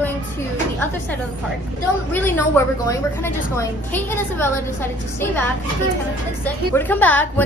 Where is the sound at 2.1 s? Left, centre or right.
Centre.